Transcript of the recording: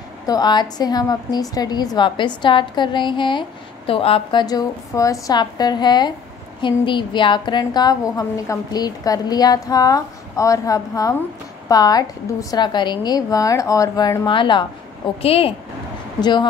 तो आज से हम अपनी स्टडीज़ वापस स्टार्ट कर रहे हैं। तो आपका जो फर्स्ट चैप्टर है हिंदी व्याकरण का, वो हमने कंप्लीट कर लिया था और अब हम पाठ दूसरा करेंगे, वर्ण और वर्णमाला। ओके, जो।